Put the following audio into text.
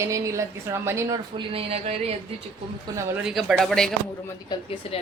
ಏನೇನಿಲ್ಲ ಅಂತ ಕೇಸ ನಮ್ಮ ಮನೆ ನೋಡಿ ಫುಲ್ ಇನ್ನ ಏನಾಗ ಎದ್ದು ಚಿಕ್ಕು ಮಿಕ್ಕು ನಾವೆಲ್ಲರೂ ಈಗ ಬಡ ಬಡ ಈಗ ಮೂರು ಮಂದಿ ಕಲ್ತ್ ಕೇಸರಿ.